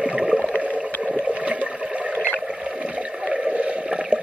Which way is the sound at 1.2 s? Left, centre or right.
Right.